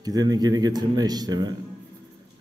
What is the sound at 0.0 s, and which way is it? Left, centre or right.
Speech, centre.